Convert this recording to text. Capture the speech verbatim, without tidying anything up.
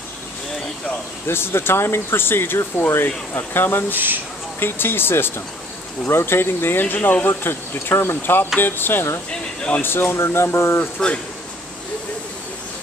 Yeah, you talk. This is the timing procedure for a, a Cummins P T system. We're rotating the engine over to determine top dead center on cylinder number three.